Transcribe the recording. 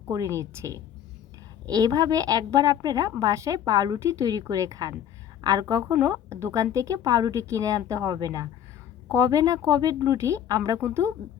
করে নিচ্ছি। এইভাবে একবার আপনারা বাসায় পাউরুটি তৈরি করে খান, আর কখনো দোকান থেকে পাউরুটি কিনে আনতে হবে না। কবে না কবে রুটি আমরা কিন্তু।